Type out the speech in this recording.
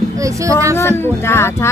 เอ่ยชื่อ พอเงิน นามสกุล จ้า